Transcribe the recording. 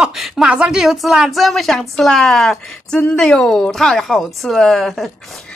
马上就有吃啦，这么想吃啦，真的哟，太好吃了。